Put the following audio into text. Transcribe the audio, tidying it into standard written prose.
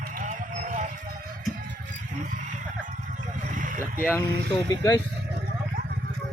Laki ang tubig, guys.